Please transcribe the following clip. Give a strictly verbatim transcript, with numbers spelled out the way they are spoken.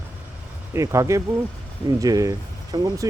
이 가계부 이제 현금 수입.